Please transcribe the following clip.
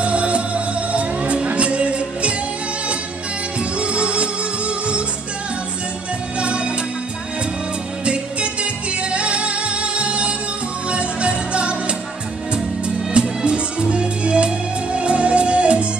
De que me gustas es verdad, de que te quiero es verdad, y si me quieres.